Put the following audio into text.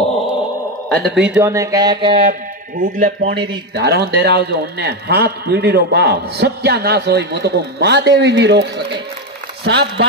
अन बीजो ने कहे के हुगले पाणी री धारों देरावजो, उनने हात पीढ़ी रो बा सत्यानाश होई, मूं तो को महादेव ही नी रोक सके। साफ बात।